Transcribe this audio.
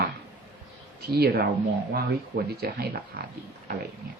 ที่เรามองว่าเฮ้ยควรที่จะให้ราคาดีอะไรอย่างเงี้ย